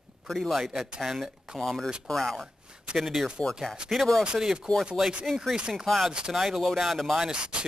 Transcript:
Pretty light at 10 kilometers per hour. Let's get into your forecast. Peterborough, City of Kawartha Lakes, increasing clouds tonight, a low down to -2.